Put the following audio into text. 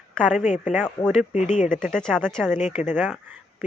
കറിവേപ്പില ഒരു പിടി എടുത്തിട്ട് ചതച്ചതിലേക്കിടുക.